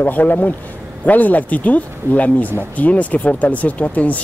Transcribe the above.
Bajó la muela. ¿Cuál es la actitud? La misma. Tienes que fortalecer tu atención.